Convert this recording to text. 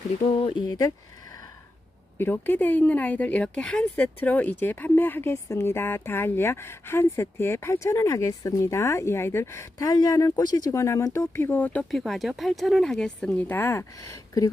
그리고 얘들 이렇게 되어 있는 아이들 이렇게 한 세트로 이제 판매하겠습니다. 달리아 한 세트에 8,000원 하겠습니다. 이 아이들 달리아는 꽃이 지고 나면 또 피고 또 피고 하죠. 8,000원 하겠습니다. 그리고